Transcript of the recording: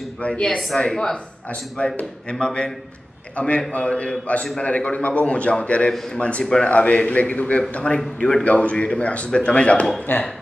ભાઈ Desai, Of course. આશિતભાઈ, Hemaben, અમે આશિતભાઈના રેકોર્ડિંગમાં બહુ હું જાઉં ત્યારે માનસી પણ આવે, એટલે કીધું કે તમારે એક ડ્યુએટ ગાવું જોઈએ, એટલે મેં આશિતભાઈ તમે જ આપો.